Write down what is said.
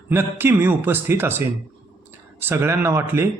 नक्की मी उपस्थित असेन. सगळ्यांना वाटले.